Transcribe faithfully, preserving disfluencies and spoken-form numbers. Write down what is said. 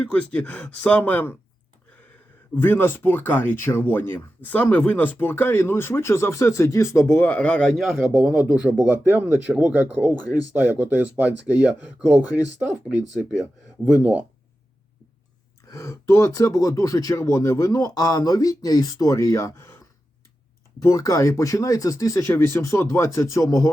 Кількості саме вина з пуркарі червоні. Саме вина з пуркарі, ну і швидше за все, це дійсно була рара нягра, бо вона дуже була темна, червона кров Христа, як ото іспанське є кров Христа, в принципі, вино. То це було дуже червоне вино, а новітня історія пуркарі починається з тисяча вісімсот двадцять сьомого.